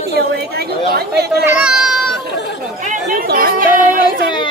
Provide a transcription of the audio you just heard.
條嚟㗎，要改嘅，到你啦，要改嘅。